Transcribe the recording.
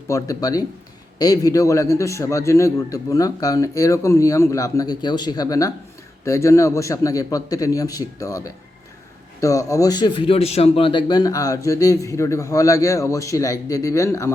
পড়তে পারি। এই ভিডিওগুলো কিন্তু সবার জন্যই গুরুত্বপূর্ণ, কারণ এরকম নিয়মগুলো আপনাকে কেউ শেখাবে না। তো এই জন্য অবশ্যই আপনাকে প্রত্যেকটা নিয়ম শিখতে হবে। তো অবশ্যই ভিডিওটি সম্পূর্ণ দেখবেন, আর যদি ভিডিওটি ভালো লাগে অবশ্যই লাইক দিয়ে দিবেন।